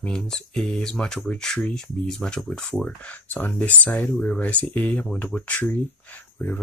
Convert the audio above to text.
Means A is matched up with 3, B is matched up with 4. So on this side, wherever I see A, I'm going to put 3. Wherever